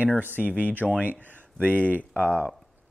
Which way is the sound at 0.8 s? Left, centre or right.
Centre.